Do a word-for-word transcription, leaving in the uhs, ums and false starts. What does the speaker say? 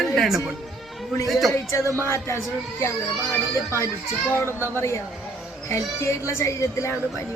ഗുളിക കഴിച്ചത് മാറ്റാൻ ശ്രമിക്കുക. അങ്ങനെ പാടില്ല, പനിച്ചു പോണെന്നാ പറയാ. ഹെൽത്തി ആയിട്ടുള്ള ശരീരത്തിലാണ് പനി.